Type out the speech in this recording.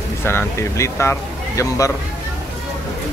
Bisa nanti Blitar, Jember.